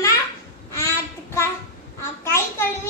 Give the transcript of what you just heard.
கை கழுவி.